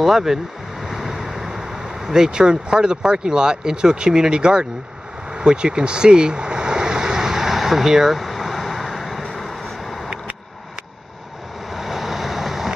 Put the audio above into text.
They turned part of the parking lot into a community garden, which you can see from here.